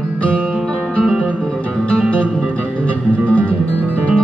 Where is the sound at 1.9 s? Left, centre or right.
Left.